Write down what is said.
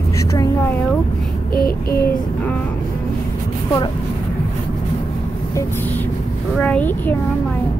StringIO. It is, hold up. It's right here on my